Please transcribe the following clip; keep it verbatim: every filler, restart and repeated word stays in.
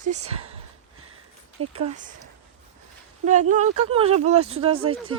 Здесь якась. Блядь, ну как можно было сюда зайти?